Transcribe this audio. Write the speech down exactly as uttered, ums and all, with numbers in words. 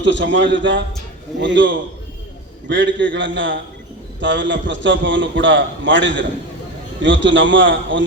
ಇವತ್ತು ಸಮಾಜದ ಒಂದು ಬೇಡಿಕೆಗಳನ್ನು ತಾವೆಲ್ಲ ಪ್ರಸ್ತಾಪವನ್ನು ಕೂಡ ಮಾಡಿದ್ದೀರ. ಇವತ್ತು ನಮ್ಮ ಒಂದು.